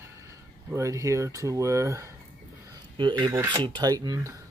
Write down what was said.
Right here to where you're able to tighten.